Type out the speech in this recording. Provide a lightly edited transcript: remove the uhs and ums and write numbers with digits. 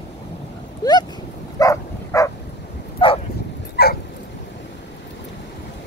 Look.